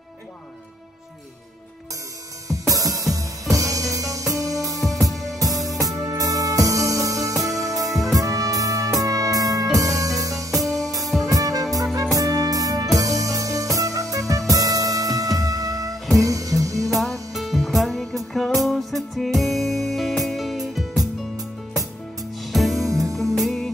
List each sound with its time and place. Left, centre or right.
2.4 s music: right
4.7 s music: centre
5.4 s music: right
16.9 s music: centre
22.5 s music: centre